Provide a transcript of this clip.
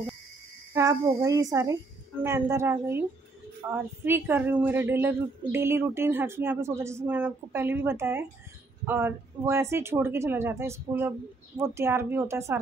ख़राब हो गए ये सारे। मैं अंदर आ गई हूँ और फ्री कर रही हूँ मेरे डेली रूटीन। हर्ष यहाँ पे सोता, जैसे मैंने आपको पहले भी बताया, और वो ऐसे ही छोड़ के चला जाता है स्कूल। अब वो तैयार भी होता है सारा।